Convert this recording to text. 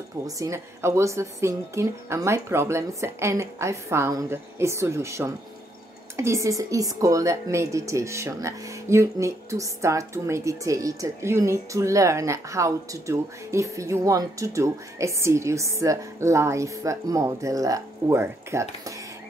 Posing, I was thinking on my problems and I found a solution. This is called meditation. You need to start to meditate. You need to learn how to do if you want to do a serious life model work.